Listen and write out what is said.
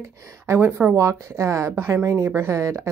I went for a walk behind my neighborhood. I